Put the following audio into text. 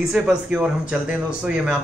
तीसरे पर्स की ओर हम चलते हैं दोस्तों। ये मैं।